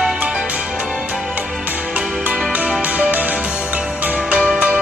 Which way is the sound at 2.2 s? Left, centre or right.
Right.